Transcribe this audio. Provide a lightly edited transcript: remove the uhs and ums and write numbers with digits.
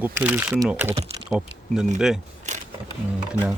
공급해 줄 수는 없는데 그냥.